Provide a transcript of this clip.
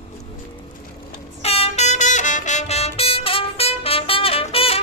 (no speech)